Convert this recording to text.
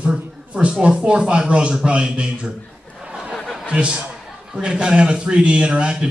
First four or five rows are probably in danger. Just, we're going to kind of have a 3D interactive.